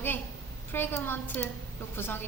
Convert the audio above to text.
Fragment로 구성이.